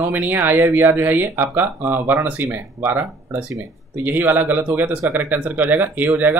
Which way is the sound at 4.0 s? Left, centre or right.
Right.